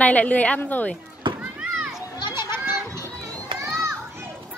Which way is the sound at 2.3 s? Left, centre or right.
Right.